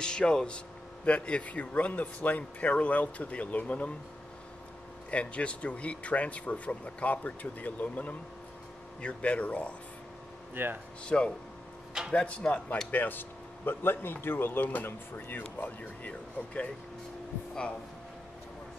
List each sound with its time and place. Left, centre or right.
0.0 s speech: centre
5.1 s speech: left
10.5 s speech: right
11.1 s speech: centre
12.9 s a man's voice: left